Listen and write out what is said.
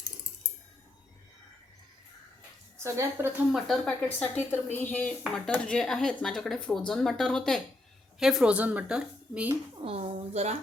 सगळ्यात प्रथम मटर पॅकेटसाठी तर मी हे मटर जे आहेत, माझ्याकडे फ्रोझन मटर होते, हे फ्रोझन मटर मी जरा.